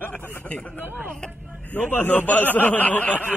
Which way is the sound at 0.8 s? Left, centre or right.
Right.